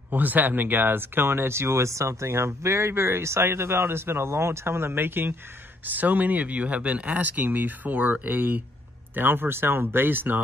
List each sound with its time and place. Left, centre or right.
0.1 s speech: right